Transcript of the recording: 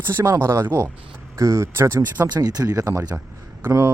70만 원 받아가지고 그 제가 지금 13층 이틀 일했단 말이죠. 그러면.